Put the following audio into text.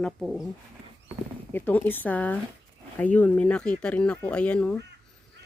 Na po, oh. Itong isa, ayun, may nakita rin ako, ayan oh.